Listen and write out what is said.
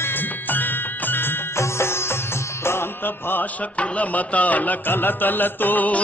ప్రాంత భాష కుల మతాల కలతలతో.